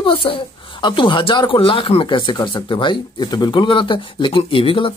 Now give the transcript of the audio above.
बस है। अब तुम 1000 को लाख में कैसे कर सकते हो भाई, ये तो बिल्कुल गलत है, लेकिन ये भी गलत।